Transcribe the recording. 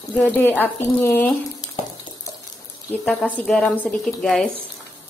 Gede apinya. Kita kasih garam sedikit guys.